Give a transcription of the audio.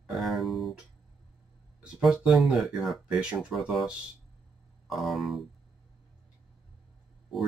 And it's the best thing that you have patience with us.